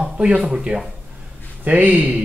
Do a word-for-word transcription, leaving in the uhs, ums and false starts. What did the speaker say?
또 이어서 볼게요. They.